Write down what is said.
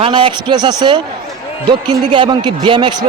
Express আছে দক্ষিণ দিকে এবং কি ডিএম এক্সপ্রেস।